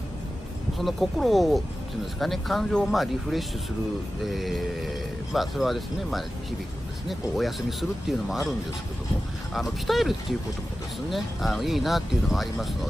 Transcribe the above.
その心をっていうんですかね、感情をリフレッシュする、それはですね、日々ですね、こうお休みするっていうのもあるんですけども、鍛えるっていうこともですね、いいなっていうのがありますの。